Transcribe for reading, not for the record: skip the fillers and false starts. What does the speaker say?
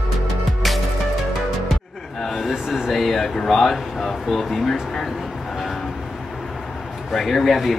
This is a garage full of Beemers currently. Right here we have a